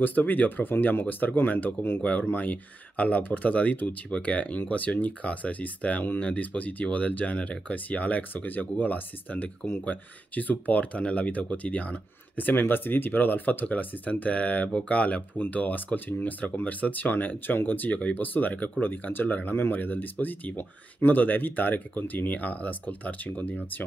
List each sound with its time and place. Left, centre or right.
0.0 s speech: left